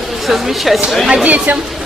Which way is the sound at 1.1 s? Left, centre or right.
Right.